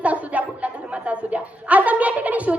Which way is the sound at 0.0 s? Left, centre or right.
Right.